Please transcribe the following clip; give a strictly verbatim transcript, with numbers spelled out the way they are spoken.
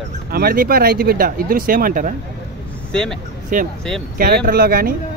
అమర్దీప, రైతు బిడ్డ ఇద్దరు సేమ్ అంటారా? సేమే. సేమ్. సేమ్. క్యారెక్టర్లో కానీ.